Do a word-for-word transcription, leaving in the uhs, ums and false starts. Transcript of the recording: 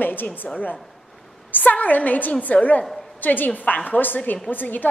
没尽责任，商人没尽责任。最近反核食品不是一段。